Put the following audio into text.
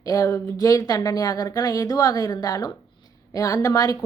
Jail தண்டனையாக இருக்கலாம், எதுவாக இருந்தாலும் அந்த மாதிரி.